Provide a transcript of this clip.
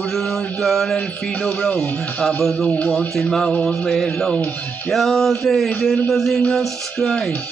Girl and feel blow. I don't want in my own way low. Yeah, sky.